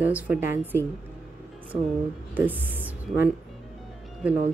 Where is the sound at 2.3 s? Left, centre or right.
Centre.